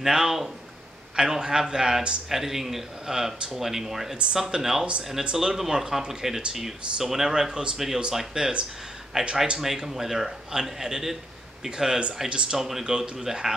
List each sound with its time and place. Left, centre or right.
0.0 s speech: centre
9.6 s speech: centre; by 12.4 s right
12.4 s speech: centre